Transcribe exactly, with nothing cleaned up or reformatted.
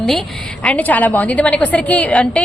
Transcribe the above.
ఉంది అండ్ చాలా బాగుంది. ఇది మనకి వచ్చరికి అంటే.